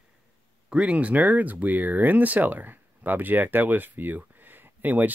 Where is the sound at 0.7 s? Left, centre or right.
Right.